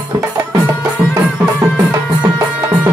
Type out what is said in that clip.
(no speech)